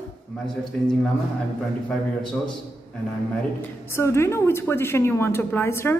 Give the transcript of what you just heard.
Myself Tenzing Lama, I'm 25 years old and I'm married. So do you know which position you want to apply, sir?